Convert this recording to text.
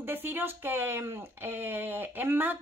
Deciros que Emma